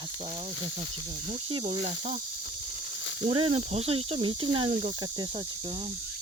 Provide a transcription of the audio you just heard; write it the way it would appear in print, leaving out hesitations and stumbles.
봤어요. 그래서 지금 혹시 몰라서 올해는 버섯이 좀 일찍 나는 것 같아서 지금.